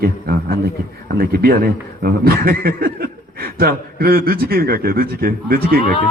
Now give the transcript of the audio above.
안 낼게. 안 낼게. 미안해. 미안해. 자, 그러면 눈치 게임 갈게요. 눈치 게임. 눈치 게임 갈게요.